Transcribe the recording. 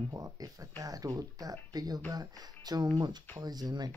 What if I died? Would that be alright? Too much poison, I